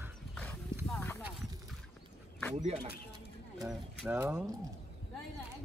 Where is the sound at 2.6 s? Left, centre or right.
Right.